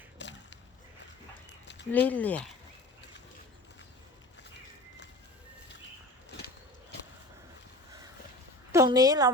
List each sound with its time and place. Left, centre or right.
0.2 s a sound: left
1.9 s speech: centre
8.7 s a woman's voice: centre